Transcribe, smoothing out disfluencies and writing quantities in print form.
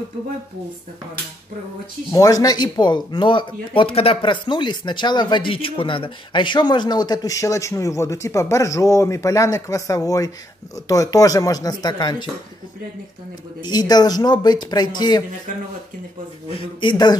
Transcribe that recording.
Випивай полстакана. Можно и пол, но вот когда проснулись, сначала водичку надо. А еще можно вот эту щелочную воду, типа боржоми, поляны квасовой, то тоже можно стаканчик. Куплять ніхто не буде. И должно быть пройти. На карнаватки не позволю. И должно